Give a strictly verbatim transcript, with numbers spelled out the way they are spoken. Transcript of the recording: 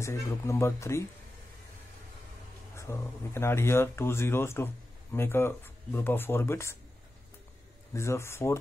Say group number three. So we can add here two zeros to make a group of four bits. These are four.